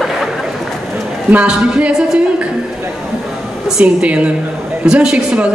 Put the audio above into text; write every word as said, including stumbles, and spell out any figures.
Második helyezetünk, szintén közönségszavazás.